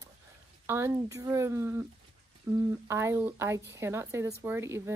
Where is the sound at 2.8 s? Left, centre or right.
Centre.